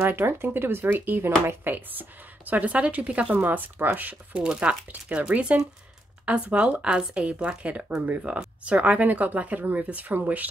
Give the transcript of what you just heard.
I don't think that it was very even on my face. So I decided to pick up a mask brush for that particular reason, as well as a blackhead remover. So I've only got blackhead removers from Wish.